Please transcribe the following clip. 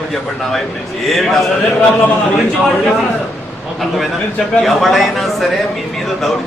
చెప్పండి, నా వైపు నుంచి ఏమి కష్టం లేదు. అర్థమైందా? ఎవడైనా సరే మీ మీద దౌర్జన్యం.